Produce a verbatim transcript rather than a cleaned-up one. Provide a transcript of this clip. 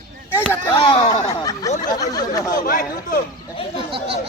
এই যাত্রা। ভাই দ্রুত।